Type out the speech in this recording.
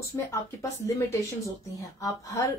उसमें आपके पास लिमिटेशंस होती हैं। आप हर